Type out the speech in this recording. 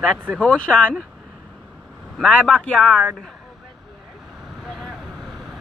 That's the ocean. My backyard.